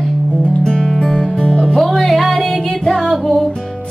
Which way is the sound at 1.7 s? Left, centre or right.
Centre.